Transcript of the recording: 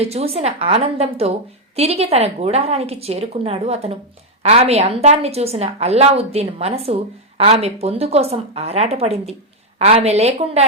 చూసిన ఆనందంతో తిరిగి తన గూడారానికి చేరుకున్నాడు అతను. ఆమె అందాన్ని చూసిన అల్లావుద్దీన్ మనసు ఆమె పొందుకోసం ఆరాటపడింది. ఆమె లేకుండా